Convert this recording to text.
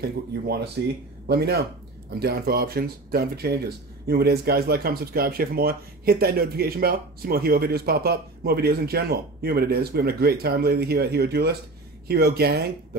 Think you'd want to see? Let me know. I'm down for options, down for changes. You know what it is, guys. Like, comment, subscribe, share for more. Hit that notification bell. See more hero videos pop up. More videos in general. You know what it is. We're having a great time lately here at Hieroduelist. Hero Gang, the